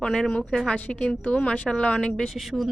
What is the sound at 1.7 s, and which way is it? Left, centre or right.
Speech, left.